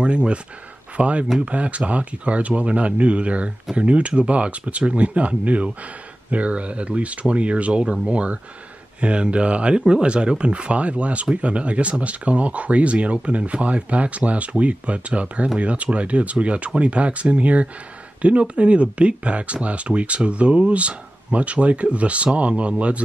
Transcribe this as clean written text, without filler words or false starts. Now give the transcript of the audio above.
Morning with 5 new packs of hockey cards. Well, they're not new. They're new to the box, but certainly not new. They're at least 20 years old or more. And I didn't realize I'd opened 5 last week. I guess I must have gone all crazy and opening 5 packs last week, but apparently that's what I did. So we got 20 packs in here. Didn't open any of the big packs last week, so those, much like the song on Led